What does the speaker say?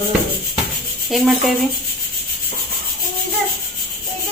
ಏನು ಮಾಡ್ತಾ ಇದ್ದಿ?